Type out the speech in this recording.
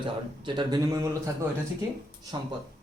যেটার বিনিময় মূল্য থাকবে ওইটা হচ্ছে কি সম্পদ।